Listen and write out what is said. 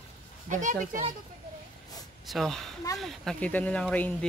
So, nakita nilang reindeer.